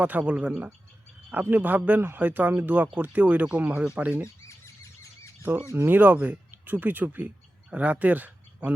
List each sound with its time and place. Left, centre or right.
0.0 s speech: right
1.3 s speech: right
4.4 s squeal: left
5.4 s speech: right